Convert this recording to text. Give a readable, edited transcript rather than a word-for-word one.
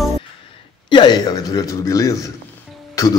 E aí, aventureiro, tudo beleza? Tudo